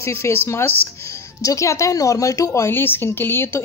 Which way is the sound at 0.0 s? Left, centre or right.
Left.